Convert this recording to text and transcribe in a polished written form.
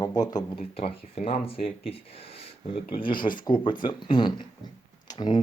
Роботу, будуть трохи фінанси якісь, тоді щось купиться.